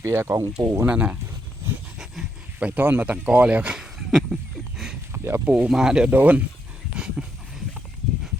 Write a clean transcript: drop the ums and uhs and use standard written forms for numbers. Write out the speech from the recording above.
เปียของปู่นั่นน่ะ ไปต้อนมาตั้งกอแล้ว เดี๋ยวปู่มาเดี๋ยวโดน